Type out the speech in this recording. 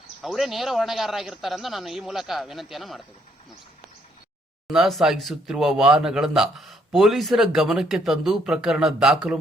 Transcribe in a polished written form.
ಅವರೇ ನೇರ ಹೊಣೆಗಾರರಾಗಿರ್ತಾರೆ ಎಂದು ನಾನು ಈ ಮೂಲಕ ವಿನಂತಿಯನ್ನು ಮಾಡ್ತೇನೆ. ಸಾಗಿಸುತ್ತಿರುವ ವಾಹನಗಳನ್ನು ಪೊಲೀಸರ ಗಮನಕ್ಕೆ ತಂದು ಪ್ರಕರಣ ದಾಖಲು.